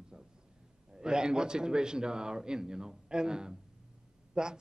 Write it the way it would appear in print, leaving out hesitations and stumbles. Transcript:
Themselves. In what situation they are in. And that.